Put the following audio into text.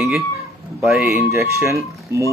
By injection.